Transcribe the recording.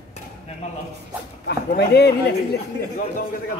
ভাই রে, relax relax relax.